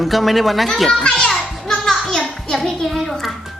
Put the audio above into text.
มันก็ไม่ได้ว่าน่าเกลียด น้องๆค่ะอย่าน้องๆอย่าพี่กินให้ดูค่ะ